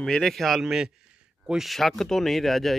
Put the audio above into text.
मेरे ख्याल में कोई शक तो नहीं रह जाए।